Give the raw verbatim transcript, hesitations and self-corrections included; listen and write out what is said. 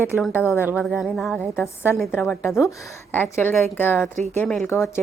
ఎట్లుంటుందో తెలియదు కానీ నాకైతే అస్సలు నిద్ర పట్టదు. యాక్చువల్గా ఇంకా త్రీకే మెలకువ వచ్చే.